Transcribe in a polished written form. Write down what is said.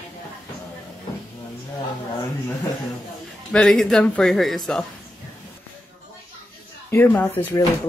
Better get done before you hurt yourself. Your mouth is really